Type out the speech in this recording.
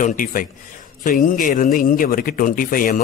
25. So இங்கே இருந்து இங்கே வரைக்கும் 25 mm.